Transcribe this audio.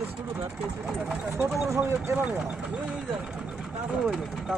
ছোট বড় সব এভাবে হয়। ওই।